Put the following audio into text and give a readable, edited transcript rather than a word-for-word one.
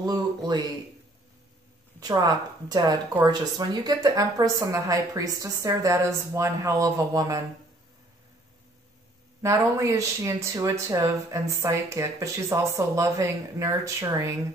Absolutely drop dead gorgeous. When you get the Empress and the High Priestess there, that is one hell of a woman. Not only is she intuitive and psychic, but she's also loving, nurturing.